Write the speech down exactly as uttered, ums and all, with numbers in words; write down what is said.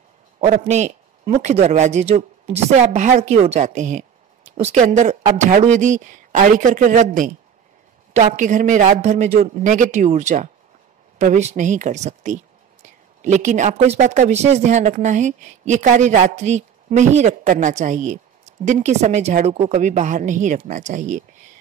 और अपने मुख्य दरवाजे जो जिसे आप बाहर की ओर जाते हैं उसके अंदर आप झाड़ू यदि आड़ी करके रख दें तो आपके घर में रात भर में जो नेगेटिव ऊर्जा प्रवेश नहीं कर सकती। लेकिन आपको इस बात का विशेष ध्यान रखना है, ये कार्य रात्रि में ही रख करना चाहिए, दिन के समय झाड़ू को कभी बाहर नहीं रखना चाहिए।